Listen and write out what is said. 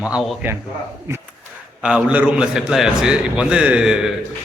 Okay uncle. உள்ள ரூமில் settle ஆயாச்சு. இப்போ வந்து.